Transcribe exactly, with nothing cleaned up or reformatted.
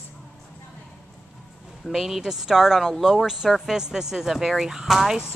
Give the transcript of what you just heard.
May need to start on a lower surface. This is a very high surface.